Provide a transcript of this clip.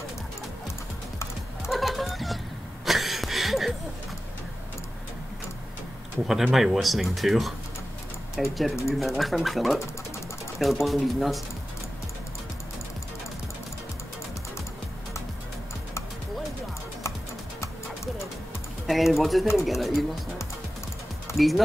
What am I listening to? Hey, Tip, have you met my friend Philip? Philip on these nuts. What is your house? I'm gonna. Hey, what's his name? Get at you last night? These nuts.